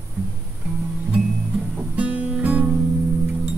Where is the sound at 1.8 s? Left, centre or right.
Right.